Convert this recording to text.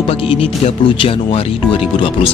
Pagi ini 30 Januari 2021.